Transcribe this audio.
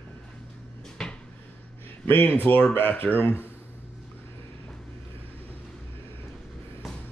Main floor bathroom.